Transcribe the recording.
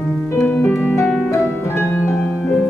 (no speech)